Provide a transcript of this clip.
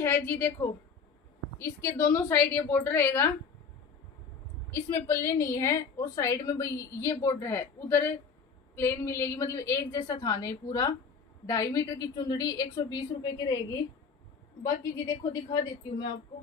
है जी। देखो इसके दोनों साइड ये बॉर्डर रहेगा, इसमें पल्ले नहीं है और साइड में भाई ये बॉर्डर है, उधर प्लेन मिलेगी, मतलब एक जैसा थान है पूरा। 2.5 मीटर की चुंदड़ी 120 रुपए की रहेगी। बाकी जी देखो दिखा देती हूँ मैं आपको।